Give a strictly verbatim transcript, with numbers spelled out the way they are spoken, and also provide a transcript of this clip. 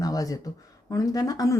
आवाज येतो, म्हणून त्यांना अनु.